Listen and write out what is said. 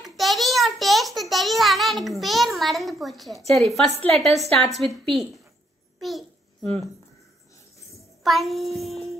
தெரியும், டேஸ்ட் தெரியும், ஆனா எனக்கு பேர் மறந்து போச்சு. சரி, first letter starts with P. P. ம். பன்.